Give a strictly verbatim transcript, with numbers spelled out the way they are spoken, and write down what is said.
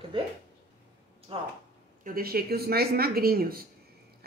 Quer ver? Ó, eu deixei aqui os mais magrinhos.